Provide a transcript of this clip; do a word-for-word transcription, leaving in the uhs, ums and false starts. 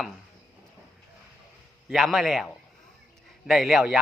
ยามมาแล้ว ได้แล้วยาม